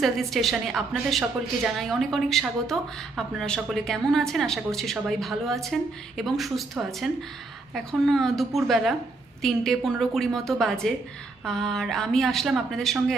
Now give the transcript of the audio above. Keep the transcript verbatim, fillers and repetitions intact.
Healthy স্টেশনে আপনাদের সকলকে জানাই অনেক অনেক স্বাগত। আপনারা সকলে কেমন আছেন? আশা করছি সবাই ভালো আছেন এবং সুস্থ আছেন। এখন দুপুরবেলা তিনটে পনেরো কুড়ি মতো বাজে, আর আমি আসলাম আপনাদের সঙ্গে।